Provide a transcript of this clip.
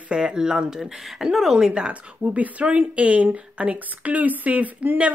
Fair, London. And not only that, we'll be throwing in an exclusive, never